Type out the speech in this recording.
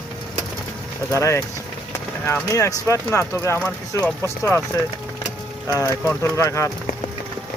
যারা আমি এক্সপার্ট না, তবে আমার কিছু অভ্যস্ত আছে কন্ট্রোল রাখার।